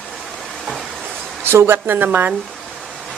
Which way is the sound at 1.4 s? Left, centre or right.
Right.